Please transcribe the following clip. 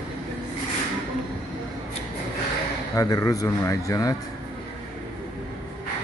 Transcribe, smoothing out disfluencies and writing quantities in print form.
هذا الرز والمعجنات.